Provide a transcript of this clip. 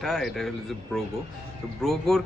এটা হলো যে ব্রোগো। তো ব্রোগোর